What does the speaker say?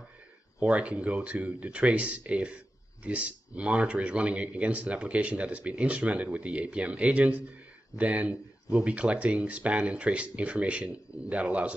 Or I can go to the trace if this monitor is running against an application that has been instrumented with the APM agent, then we'll be collecting span and trace information that allows us.